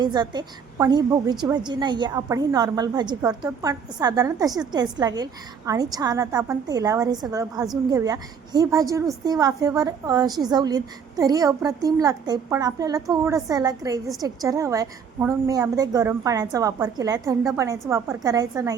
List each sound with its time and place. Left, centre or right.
0.0 s a woman's voice: centre